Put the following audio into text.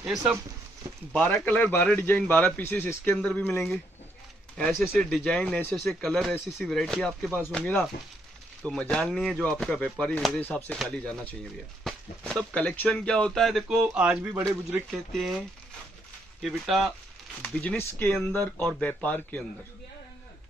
ये सब 12 colour, 12 design, 12 pieces इसके अंदर भी मिलेंगे। ऐसे ऐसे डिजाइन, ऐसे ऐसे कलर, ऐसी ऐसी वैरायटी आपके पास होंगी ना, तो मजाल नहीं है जो आपका व्यापारी मेरे हिसाब से खाली जाना चाहिए भैया। सब कलेक्शन क्या होता है, देखो आज भी बड़े बुजुर्ग कहते हैं कि बेटा बिजनेस के अंदर और व्यापार के अंदर।